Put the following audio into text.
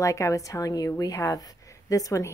Like I was telling you, we have this one.